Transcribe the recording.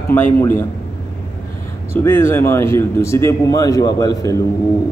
Mayi moulen an. Si w bezwen manje l tou, si te pou manje w ap pral fè l, ou.